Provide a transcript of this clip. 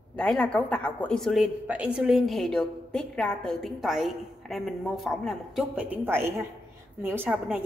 Đấy là cấu tạo của insulin. Và insulin thì được tiết ra từ tuyến tụy. Ở đây mình mô phỏng lại một chút về tuyến tụy ha. Không hiểu sao bên này.